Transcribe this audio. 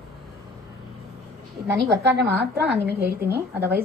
ಇದು ನನಗೆ ವರ್ಕ್ ಆದರೆ ಮಾತ್ರ ನಾನು ನಿಮಗೆ ಹೇಳ್ತೀನಿ, ಅದರ್ವೈಸ್.